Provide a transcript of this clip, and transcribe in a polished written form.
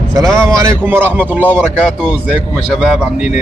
السلام عليكم ورحمة الله وبركاته، ازيكم يا شباب، عاملين إيه؟